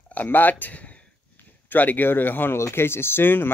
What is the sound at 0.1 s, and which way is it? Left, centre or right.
Speech, left.